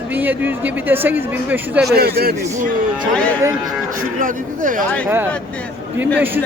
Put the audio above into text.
1700 gibi deseniz 1500'e verirsiniz. Bu 2 lira dedi de yani. He. 1500.